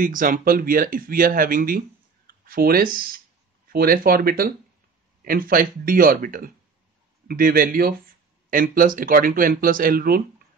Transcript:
Example, if we are having the 4s, 4f orbital and 5d orbital, the value of n plus according to n plus L rule.